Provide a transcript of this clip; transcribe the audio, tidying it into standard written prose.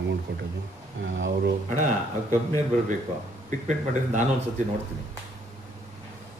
Amount ಕೊಟ್ಟದ್ದು ಅವರು. ಅಣ್ಣ, ಆ ಕಂಪ್ನಿಯವ್ರು ಬರಬೇಕು. ಫಿಟ್ಮೆಂಟ್ ಮಾಡಿದ್ರೆ ನಾನು ಒಂದ್ಸತಿ ನೋಡ್ತೀನಿ.